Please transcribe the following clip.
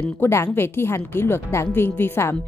Của Đảng về thi hành kỷ luật đảng viên vi phạm.